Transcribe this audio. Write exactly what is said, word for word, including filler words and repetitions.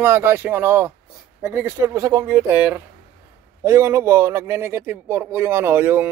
Mga guys, yung ano, nag-register po sa computer, na yung ano po, nagne-negative four po yung ano, yung